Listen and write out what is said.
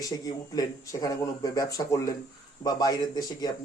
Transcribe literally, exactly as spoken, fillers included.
গিয়ে উঠলেন, সেখানে কোনো ব্যবসা করলেন বা বাইরের দেশে গিয়ে আপনি।